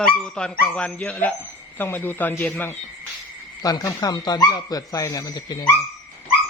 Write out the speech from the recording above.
เราดูตอนกลางวันเยอะแล้ว ต้องมาดูตอนเย็นมั่ง ตอนค่ำๆตอนที่เราเปิดไฟเนี่ยมันจะเป็นยังไง